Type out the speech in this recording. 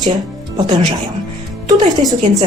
Potężają. Tutaj w tej sukience.